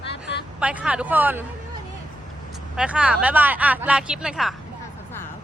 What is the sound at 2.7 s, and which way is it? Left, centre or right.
Speech, centre.